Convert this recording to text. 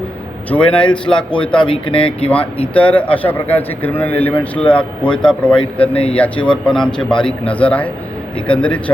जुवेनाईल्सला कोयता विकणे किंवा इतर अशा प्रकारचे क्रिमिनल एलिमेंट्सला कोयता प्रोव्हाइड करणे याच्यावर पण आमचे बारीक नजर आहे. एकंदरीत.